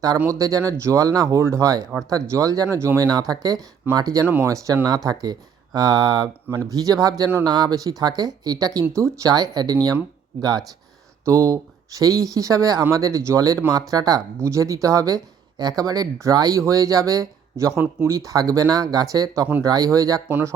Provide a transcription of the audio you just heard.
তার মধ্যে যেন জল না হোল্ড হয়, অর্থাৎ জল যেন জমে না থাকে, মাটি যেন ময়েশ্চার না থাকে, মানে ভিজে ভাব যেন না বেশি থাকে, এটা কিন্তু চায় অ্যাডেনিয়াম গাছ। তো সেই হিসাবে আমাদের জলের মাত্রাটা বুঝে দিতে হবে। একেবারে ড্রাই হয়ে যাবে যখন কুঁড়ি থাকবে না গাছে, তখন ড্রাই হয়ে যাক, কোনো।